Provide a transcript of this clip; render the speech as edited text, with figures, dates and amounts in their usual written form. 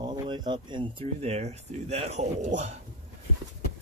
All the way up and through there, through that hole.